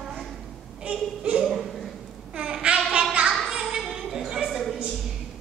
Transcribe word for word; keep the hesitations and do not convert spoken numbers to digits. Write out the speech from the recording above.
I can talk.